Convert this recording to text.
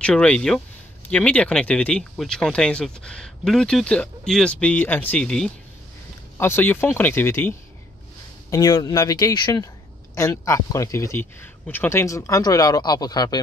Your radio, your media connectivity, which contains of Bluetooth, USB and CD, also your phone connectivity, and your navigation and app connectivity, which contains Android Auto, Apple CarPlay.